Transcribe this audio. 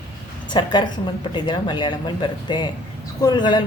ಸರ್ಕಾರಕ್ಕೆ ಸಂಬಂಧಪಟ್ಟಿದ್ದೆಲ್ಲ ಮಲಯಾಳಮಲ್ಲಿ ಬರುತ್ತೆ. ಸ್ಕೂಲ್ಗಳಲ್ಲಿ.